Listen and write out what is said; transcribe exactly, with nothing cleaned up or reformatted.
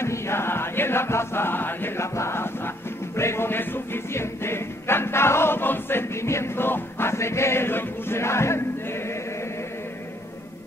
Y en la plaza, y en la plaza, un pregón es suficiente, cantado con sentimiento, hace que lo escuche la gente.